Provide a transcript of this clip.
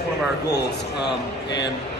One of our goals, and